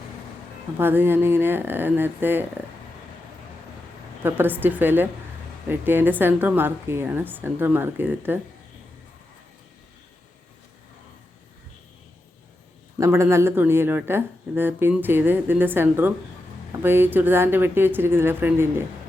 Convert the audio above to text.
അപ്പോൾ അത് ഞാനിങ്ങനെ നേരത്തെ പെപ്പർ സ്റ്റിഫിൽ വെട്ടി അതിന്റെ സെൻറ്റർ മാർക്ക് ചെയ്യുകയാണ്. സെൻറ്റർ മാർക്ക് ചെയ്തിട്ട് നമ്മുടെ നല്ല തുണിയിലോട്ട് ഇത് പിൻ ചെയ്ത് ഇതിന്റെ സെൻറ്ററും, അപ്പോൾ ഈ ചുരിദാറിന്റെ വെട്ടി വെച്ചിരിക്കുന്നില്ല ഫ്രണ്ടിന്റെ,